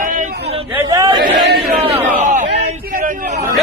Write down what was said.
జై జై.